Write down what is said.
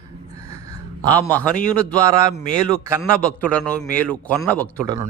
ఆ మహనీయుని ద్వారా మేలు కన్న భక్తుడను, మేలు కొన్న భక్తుడను.